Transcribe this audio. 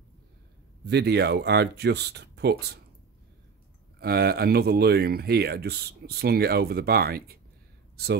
Video, I've just put another loom here, just slung it over the bike so